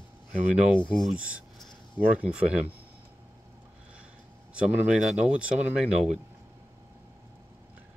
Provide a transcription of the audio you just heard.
And we know who's working for him. Some of them may not know it, some of them may know it.